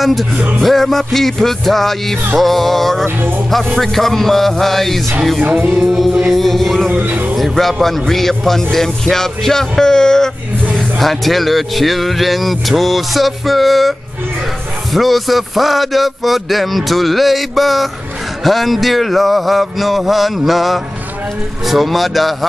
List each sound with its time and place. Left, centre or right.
0.0 s speech: centre
6.9 s speech: right
7.3 s speech: centre
11.0 s speech: centre